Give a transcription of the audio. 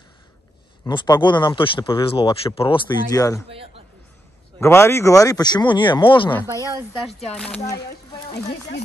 Ну, с погодой нам точно повезло. Вообще просто идеально. Говори, говори, почему не? Можно? Я боялась дождя, она мне. А если